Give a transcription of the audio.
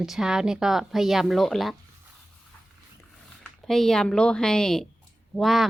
เช้านี่ก็พยายามโละละ พยายามโละให้ว่าง